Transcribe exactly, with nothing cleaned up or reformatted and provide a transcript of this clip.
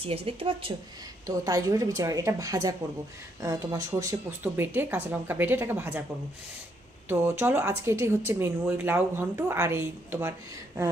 আছে, দেখতে পাচ্ছ তো? তাই জন্য এটা বিচি, এটা ভাজা করব, তোমার সর্ষে পোস্ত বেটে কাঁচা লঙ্কা বেটে এটাকে ভাজা করব। তো চলো আজকে এটাই হচ্ছে মেনু, ওই লাউ ঘন্ট আর এই তোমার।